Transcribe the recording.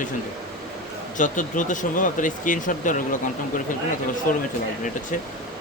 সুন্দর। যত দ্রুত সম্ভব আপনারা স্ক্রিনশট দিয়ে অর্ডারগুলো কনফার্ম করে ফেলবেন অথবা শোরুমে চলে আসবেন। এটা হচ্ছে।